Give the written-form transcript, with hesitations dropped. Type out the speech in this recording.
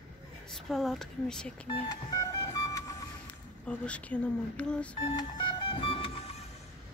С палатками всякими. Бабушке на мобила звонит.